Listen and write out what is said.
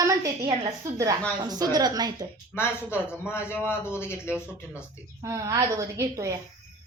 म्हणते ती ह्यांना सुधरा, नाही पण सुधरत नाही तर. नाही सुधारायचं, माझ्या वादवाद घेतल्यावर सुट्टी नसते. हा, आदवत घेतोय.